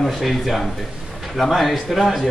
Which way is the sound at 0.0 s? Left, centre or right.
Centre.